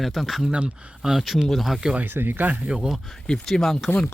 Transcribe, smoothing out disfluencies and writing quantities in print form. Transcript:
다녔던 강남 중고등학교가 있으니까 요거 입지만큼은.